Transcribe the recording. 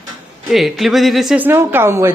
એ એટલી બધી રિસેસ ને શું કામ હોય?